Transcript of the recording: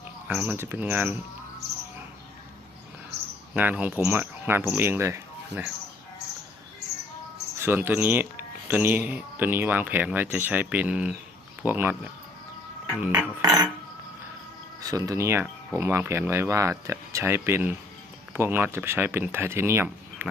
มันจะเป็นงานของผมอะงานผมเองเลยนะ ส่วนตัวนี้วางแผนไว้จะใช้เป็นพวกน็อตเนี่ย ส่วนตัวนี้ผมวางแผนไว้ว่าจะใช้เป็น พวกน็อตจะใช้เป็นไทเทเนียม